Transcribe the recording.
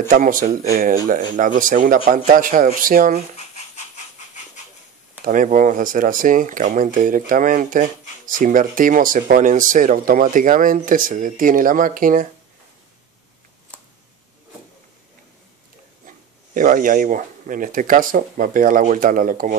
Estamos en la segunda pantalla de opción. También podemos hacer así, que aumente directamente. Si invertimos se pone en cero automáticamente, se detiene la máquina. Y ahí en este caso va a pegar la vuelta a la locomotora.